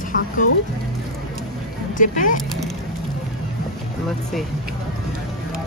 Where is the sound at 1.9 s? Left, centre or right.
Left.